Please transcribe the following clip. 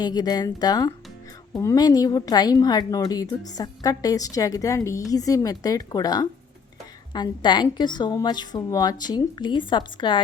ಹೇಗಿದೆ ಅಂತ. ಒಮ್ಮೆ ನೀವು ಟ್ರೈ ಮಾಡಿ ನೋಡಿ, ಇದು ಸಖತ್ ಟೇಸ್ಟಿಯಾಗಿದೆ and easy method ಕೂಡ. And thank you so much for watching. Please subscribe.